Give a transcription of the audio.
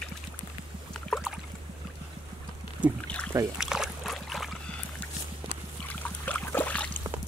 ត្រី។